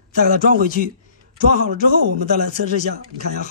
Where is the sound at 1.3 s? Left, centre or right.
Right.